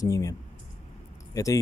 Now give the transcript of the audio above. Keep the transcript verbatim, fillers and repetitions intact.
Ними. Это.